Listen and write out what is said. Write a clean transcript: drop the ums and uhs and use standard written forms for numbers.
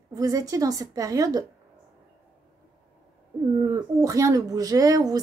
Vous étiez dans cette période où rien ne bougeait, où vous